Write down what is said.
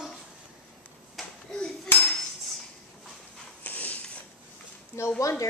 Really fast. No wonder.